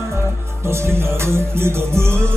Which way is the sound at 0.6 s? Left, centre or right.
Right.